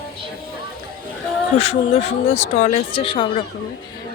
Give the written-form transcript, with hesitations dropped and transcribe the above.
খুব সুন্দর সুন্দর স্টল এসছে সব রকমের।